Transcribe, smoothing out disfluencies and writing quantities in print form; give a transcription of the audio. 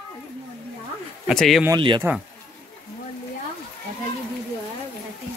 अच्छा ये मोल लिया था।